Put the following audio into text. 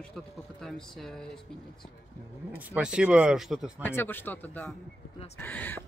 Что-то попытаемся изменить. Спасибо, что ты с нами. Хотя бы что-то, да. Да.